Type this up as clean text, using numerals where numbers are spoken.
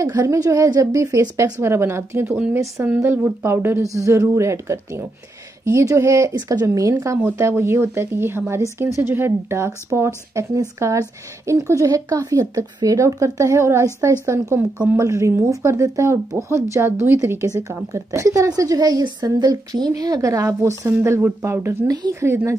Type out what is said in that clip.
घर में जो है जब भी फेस पैक्स वगैरह बनाती हूँ तो उनमें संदलवुड पाउडर ज़रूर ऐड करती हूँ। ये जो है इसका जो मेन काम होता है वो ये होता है कि ये हमारी स्किन से जो है dark spots, acne scars, इनको जो है काफ़ी हद तक फेड आउट करता है और आहिस्ता आहिस्ता उनको मुकम्मल रिमूव कर देता है और बहुत जादुई तरीके से काम करता है। उसी तरह से जो है ये संदल क्रीम है, अगर आप वो संदलवुड पाउडर नहीं खरीदना।